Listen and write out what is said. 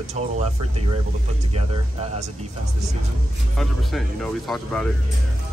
The total effort that you're able to put together as a defense this season? 100%. You know, we talked about it.